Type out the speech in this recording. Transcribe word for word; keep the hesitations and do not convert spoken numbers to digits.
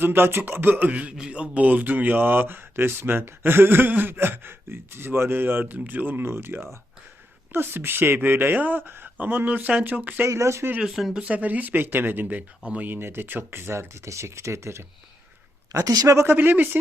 Ağzımdan çok boğuldum ya resmen. Bana yardımcı ol Nur ya. Nasıl bir şey böyle ya? Ama Nur, sen çok güzel ilaç veriyorsun. Bu sefer hiç beklemedim ben. Ama yine de çok güzeldi. Teşekkür ederim. Ateşime bakabilir misin?